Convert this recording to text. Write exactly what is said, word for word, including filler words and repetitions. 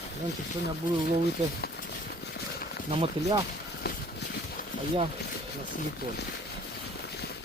Ленчик сьогодні буде ловити на мотиля, а я на силікон.